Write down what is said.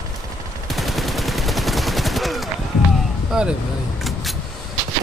আরে ভাই।